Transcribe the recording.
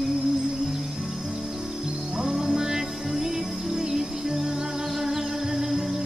Oh, my sweet, sweet child.